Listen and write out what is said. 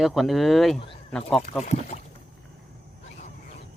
อขวัญเอ้ยนักกอกกับ